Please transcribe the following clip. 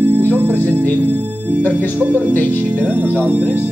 Us el presentem perquè es converteixi per a nosaltres.